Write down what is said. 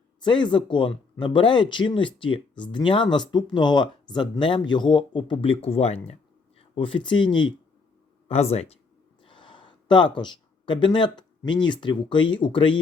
Цей закон набирає чинності з дня, наступного за днем його опублікування в офіційній газеті. Також Кабінет міністрів України.